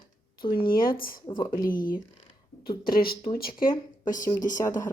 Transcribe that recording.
Тунець в олії. Тут три штучки по 70 гривень.